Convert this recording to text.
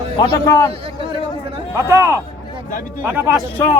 কতক্ষণ? কত? টাকা 500।